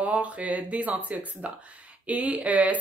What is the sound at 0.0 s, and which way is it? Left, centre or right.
A woman's voice, right.